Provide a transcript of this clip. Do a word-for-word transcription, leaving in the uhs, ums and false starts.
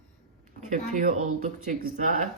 Köpüğü oldukça güzel.